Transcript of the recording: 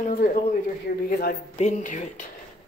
Another elevator here because I've been to it.